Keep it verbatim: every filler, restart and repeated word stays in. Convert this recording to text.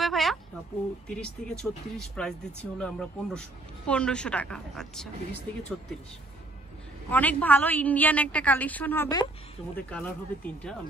ভাইয়া? আপু তিরিশ থেকে ছত্রিশ প্রাইস দিচ্ছি হলো আমরা পনেরোশো। পনেরোশো টাকা। আচ্ছা, তিরিশ থেকে ছত্রিশ। অনেক ভালো ইন্ডিয়ান একটা কালেকশন হবে। এর মধ্যে কালার হবে তিনটা।